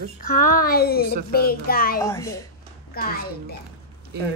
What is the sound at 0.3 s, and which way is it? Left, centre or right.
Speech, left.